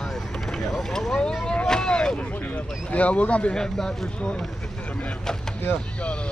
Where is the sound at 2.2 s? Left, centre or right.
Left.